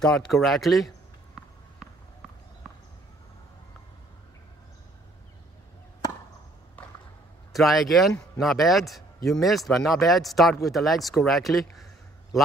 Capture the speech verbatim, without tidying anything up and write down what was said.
Start correctly. Try again, not bad. You missed, but not bad. Start with the legs correctly.